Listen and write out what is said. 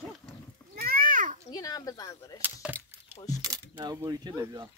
نه. یه هم بزن زرش. خوشگل. نه، او بریکه بیا.